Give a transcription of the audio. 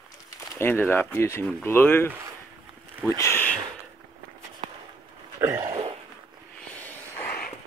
Ended up using glue, which